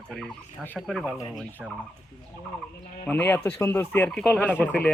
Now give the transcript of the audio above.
আশা করি ভালো হবে ইনশাআল্লাহ। মানে এত সুন্দর চেয়ার কি কল্পনা করছিলে?